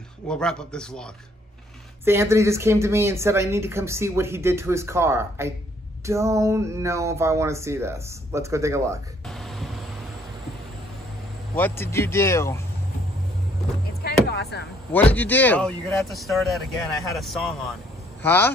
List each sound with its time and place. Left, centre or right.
0.3 s speech: centre
2.0 s speech: centre
9.2 s a sound: centre
11.5 s speech: centre
14.0 s music: left
14.9 s speech: centre